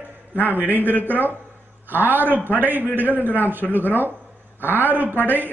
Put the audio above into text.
நாம் இணைந்திருக்கிறோம். 6 படை வீடுகள் என்று நாம் சொல்லுகிறோம். 6 படை.